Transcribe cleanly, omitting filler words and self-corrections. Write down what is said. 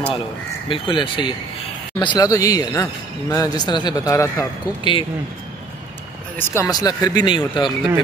हो रहा है, बिल्कुल ऐसे ही है। मसला तो यही है ना, मैं जिस तरह से बता रहा था आपको कि इसका मसला फिर भी नहीं होता, मतलब।